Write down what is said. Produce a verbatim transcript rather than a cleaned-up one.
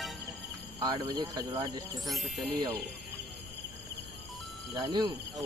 आठ बजे खजुराट स्टेशन पे चली आओ, जानियो।